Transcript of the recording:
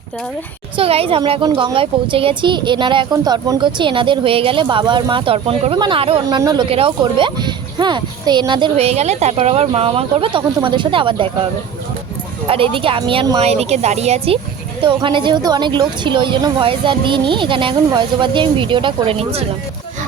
হবে। So guys, আমরা এখন গঙ্গায় পৌঁছে গেছি। এনারা এখন তর্পণ করছে, এনাদের হয়ে গেলে বাবা আর মা তর্পণ করবে, মানে আরও অন্যান্য লোকেরাও করবে। হ্যাঁ, তো এনাদের হয়ে গেলে তারপর আবার মা মা করবে, তখন তোমাদের সাথে আবার দেখা হবে। আর এদিকে আমি আর মা এদিকে দাঁড়িয়ে আছি। তো ওখানে যেহেতু অনেক লোক ছিল, ওই জন্য ভয়েস আর দিইনি। এখানে এখন ভয়েস ওভার দিয়ে আমি ভিডিওটা করে নিচ্ছিলাম।